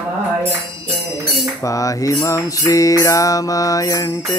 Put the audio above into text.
పాహి మాం శ్రీరామాయంటే.